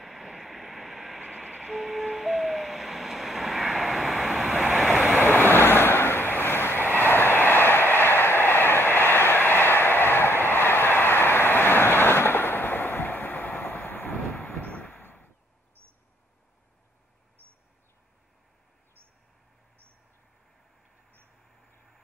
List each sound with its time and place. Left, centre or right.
0.0 s vehicle: centre
5.2 s vehicle: left